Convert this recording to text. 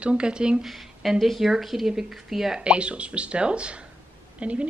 Ketting. En dit jurkje die heb ik via ASOS besteld. En die vind